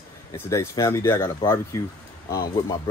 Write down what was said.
And today's family day. I got a barbecue with my brother.